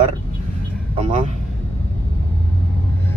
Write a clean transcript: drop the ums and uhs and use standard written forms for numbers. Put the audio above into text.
Ama.